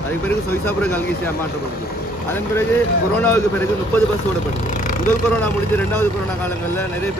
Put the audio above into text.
அதுக்கு பிறகு சொய்சாபுரம் கல்கிசையாக மாற்றப்பட்டது. அதன் பிறகு கொரோனாவுக்கு பிறகு 30 பஸ் ஓடப்பட்டது. முதல் கொரோனா முடிஞ்சு ரெண்டாவது கொரோனா காலங்களில் நிறைய